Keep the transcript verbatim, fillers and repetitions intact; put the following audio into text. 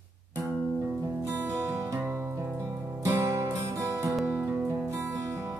(no speech)